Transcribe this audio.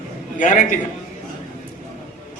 గ్యారంటీగా.